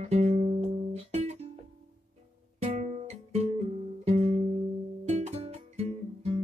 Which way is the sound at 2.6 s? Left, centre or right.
Right.